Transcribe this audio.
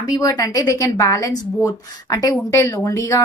Ambivert అంటే they can balance both. అంటే ఉంటే లోన్లీగా.